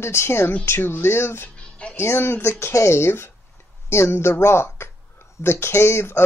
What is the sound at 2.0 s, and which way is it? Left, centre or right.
Speech, left.